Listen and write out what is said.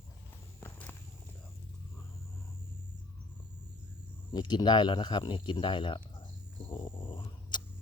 นี่กินได้แล้วนะครับ นี่กินได้แล้ว โอ้โห